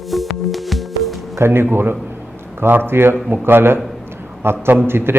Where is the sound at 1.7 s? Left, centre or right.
Right.